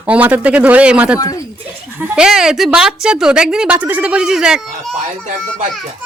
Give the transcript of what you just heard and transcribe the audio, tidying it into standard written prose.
ও মাথার থেকে ধরে এ মাথার। এ তুই বাচ্চা তো, দেখ দিনি বাচ্চাদের সাথে বসেছিস দেখ। পায়েল তো একদম বাচ্চা।